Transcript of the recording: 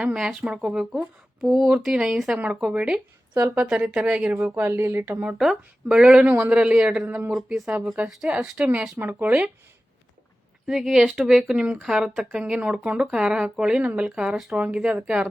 Mash ಮಾಡ್ಕೋಬೇಕು. ಪೂರ್ತಿ ನೈಸಾಗಿ ಮಾಡ್ಕೋಬೇಡಿ, ಸ್ವಲ್ಪ ತರಿ ತರಿಯಾಗಿರಬೇಕು. ಅಲ್ಲಿ ಇಲ್ಲಿ ಟೊಮೊಟೊ, ಬೆಳ್ಳುಳ್ಳಿನೂ ಒಂದರಲ್ಲಿ 2ರಿಂದ 3 ಪೀಸ್ ಆಗಬೇಕಷ್ಟೇ, ಅಷ್ಟೇ ಮ್ಯಾಶ್ ಮಾಡ್ಕೊಳ್ಳಿ. ಇದಕ್ಕೆ ಎಷ್ಟು ಬೇಕು ನಿಮ್ಮ ಖಾರ ತಕ್ಕಂಗೆ ನೋಡಿಕೊಂಡು ಖಾರ ಹಾಕ್ಕೊಳ್ಳಿ. ನಮ್ಮಲ್ಲಿ ಖಾರ ಸ್ಟ್ರಾಂಗ್ ಇದೆ, ಅದಕ್ಕೆ.